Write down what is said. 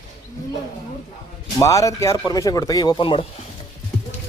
ಮಾರೋದಕ್ಕೆ ಯಾರು permission ಕೊಡ್ತಾಗೆ? Open ಮಾಡು.